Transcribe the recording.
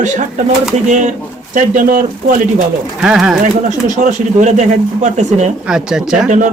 7টা নর থেকে 4টা নর কোয়ালিটি ভালো। হ্যাঁ হ্যাঁ। এখন আসলে সরাসরি ধরে দেখা দিতে পারতেছি না। আচ্ছা আচ্ছা। 4টা নর।